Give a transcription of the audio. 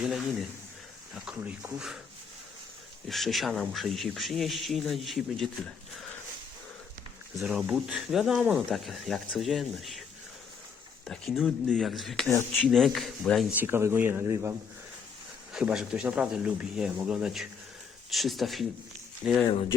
Zieleniny dla królików. Jeszcze siana muszę dzisiaj przynieść i na dzisiaj będzie tyle. Z robót, wiadomo, no tak jak codzienność. Taki nudny jak zwykle odcinek, bo ja nic ciekawego nie nagrywam. Chyba że ktoś naprawdę lubi, nie wiem, oglądać 300 film, nie, no,